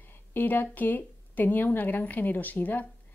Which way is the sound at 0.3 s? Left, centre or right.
Left.